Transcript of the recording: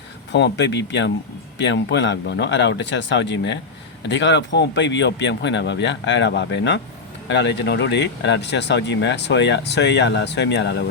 ဖုန်းကပိတ်ပြီးပြန်ပြန်ပွင့်လာပြီပေါ့နော်အဲ့ဒါကိုတစ်ချက်စောင့်ကြည့်မယ်အဓိကတော့ဖုန်းပိတ်ပြီးတော့ပြန်ဖွင့်တာပါဗျာအဲ့ဒါပါပဲနော်အဲ့ဒါလေကျွန်တော်တို့တွေအဲ့ဒါတစ်ချက်စောင့်ကြည့်မယ်ဆွဲရဆွဲရလားဆွဲမရလားလို့။